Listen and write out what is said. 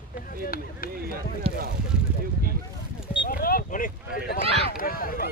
Ei, ei jää rauha. Ei oo kiire. No niin.